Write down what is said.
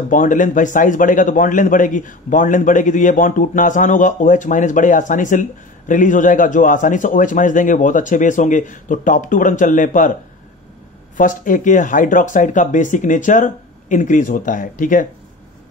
Bond length, भाई size बढ़ेगा तो बॉन्ड लेंथ बढ़ेगी, बॉन्ड लेंथ बढ़ेगी तो ये बॉन्ड टूटना आसान होगा, OH माइनस बड़े आसानी से रिलीज हो जाएगा, जो आसानी से OH माइनस देंगे बहुत अच्छे बेस होंगे। तो top to bottom चलने पर फर्स्ट ए के हाइड्रोक्साइड का basic nature increase होता है, ठीक है।